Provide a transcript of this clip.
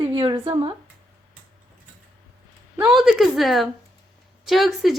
Seviyoruz ama. Ne oldu kızım? Çok sıcak.